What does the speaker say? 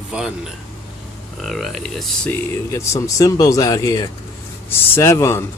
Alrighty, let's see. We got some symbols out here. 7.